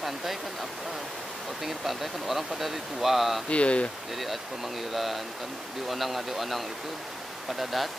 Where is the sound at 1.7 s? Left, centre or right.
Centre.